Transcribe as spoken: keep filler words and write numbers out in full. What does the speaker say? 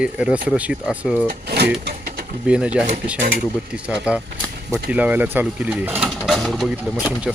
रसरशीत असं हे बेणं जे आहे ते शहाऐंशी झिरो बत्तीसचं आता भट्टी लावायला चालू केलेली आहे. आपण जर बघितलं मशीनच्या.